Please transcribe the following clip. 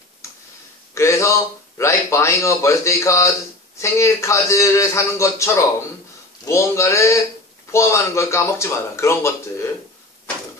그래서 like buying a birthday card, 생일 카드를 사는 것처럼 무언가를 포함하는 걸 까먹지 마라. 그런 것들.